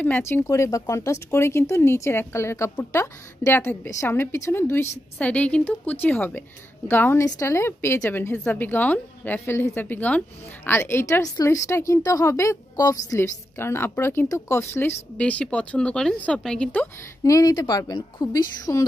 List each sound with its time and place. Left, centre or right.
0.2 s speech: left
0.5 s speech: left
5.2 s speech: left
6.9 s a woman's voice: left
8.5 s a woman's voice: left
13.2 s a woman's voice: left
14.3 s speech: left
15.1 s speech: left
17.2 s a woman's voice: left